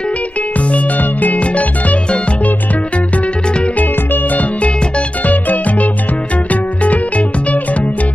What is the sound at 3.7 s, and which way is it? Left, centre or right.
Music, left.